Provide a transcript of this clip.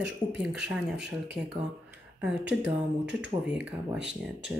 Też upiększania wszelkiego, czy domu, czy człowieka właśnie, czy